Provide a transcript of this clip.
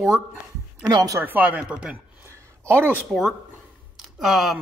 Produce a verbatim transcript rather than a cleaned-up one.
No, I'm sorry, five amp per pin. Auto Sport, um,